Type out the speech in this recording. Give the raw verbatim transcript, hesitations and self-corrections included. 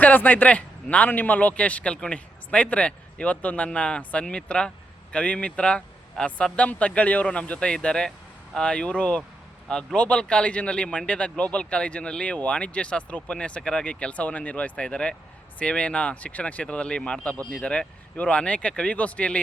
ನಮಸ್ಕಾರ ಸ್ನೇಹಿತರೆ, ನಾನು ನಿಮ್ಮ ಲೋಕೇಶ್ ಕಲ್ಕುಣಿ. ಸ್ನೇಹಿತರೆ, ಇವತ್ತು ನನ್ನ ಸನ್ಮಿತ್ರ, ಕವಿಮಿತ್ರ ಆ, ಸದ್ದಂ ತಗ್ಗಳಿಯವರು ನಮ್ಮ ಜೊತೆ ಇದ್ದಾರೆ. ಇವರು ಗ್ಲೋಬಲ್ ಕಾಲೇಜಿನಲ್ಲಿ, ಮಂಡ್ಯದ ಗ್ಲೋಬಲ್ ಕಾಲೇಜಿನಲ್ಲಿ ವಾಣಿಜ್ಯಶಾಸ್ತ್ರ ಉಪನ್ಯಾಸಕರಾಗಿ ಕೆಲಸವನ್ನು ನಿರ್ವಹಿಸ್ತಾ ಇದ್ದಾರೆ. ಸೇವೆಯನ್ನು ಶಿಕ್ಷಣ ಕ್ಷೇತ್ರದಲ್ಲಿ ಮಾಡ್ತಾ ಬಂದಿದ್ದಾರೆ. ಇವರು ಅನೇಕ ಕವಿಗೋಷ್ಠಿಯಲ್ಲಿ.